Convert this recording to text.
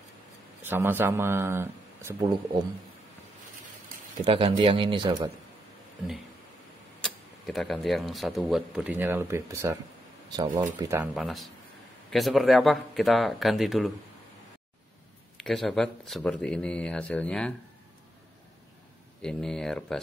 Sama-sama 10 ohm. Kita ganti yang ini sahabat. Ini kita ganti yang 1 watt, bodinya kan lebih besar, insya Allah lebih tahan panas. Oke, seperti apa? Kita ganti dulu. Oke sahabat, seperti ini hasilnya. Ini herba.